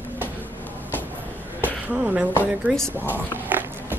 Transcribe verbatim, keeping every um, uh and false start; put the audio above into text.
Oh, and I look like a grease ball.